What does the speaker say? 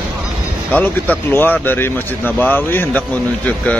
Kalau kita keluar dari Masjid Nabawi hendak menuju ke